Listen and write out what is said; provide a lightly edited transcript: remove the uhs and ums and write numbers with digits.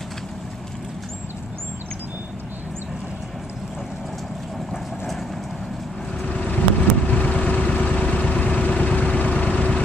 (no speech)